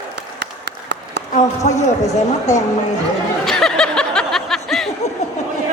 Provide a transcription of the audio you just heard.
เอาพ่อเยอะไปใส่มาแต่งใหม่เถอะ